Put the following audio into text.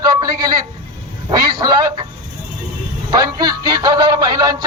कापली गेलीत. 20 लाख 25-30 हजार महिलांच्या.